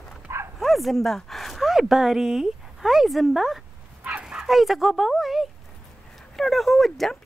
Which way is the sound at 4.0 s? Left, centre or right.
Centre.